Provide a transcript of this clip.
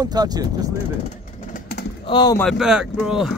Don't touch it, just leave it. Oh, my back, bro.